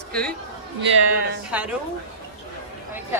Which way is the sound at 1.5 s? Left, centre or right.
Centre.